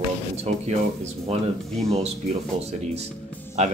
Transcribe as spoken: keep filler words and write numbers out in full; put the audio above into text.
World, and Tokyo is one of the most beautiful cities I've